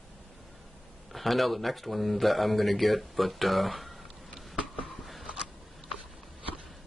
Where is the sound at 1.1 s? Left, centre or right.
Centre.